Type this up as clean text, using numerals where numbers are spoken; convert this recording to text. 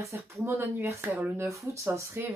Pour mon anniversaire, le 9 août, ça serait